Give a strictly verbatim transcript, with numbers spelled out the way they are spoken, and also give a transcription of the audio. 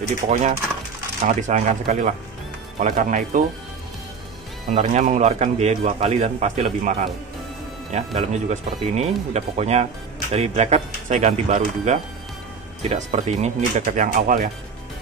Jadi pokoknya sangat disayangkan sekali lah. Oleh karena itu ownernya mengeluarkan biaya dua kali dan pasti lebih mahal. Ya, dalamnya juga seperti ini. Udah pokoknya dari bracket saya ganti baru juga, tidak seperti ini. Ini bracket yang awal ya.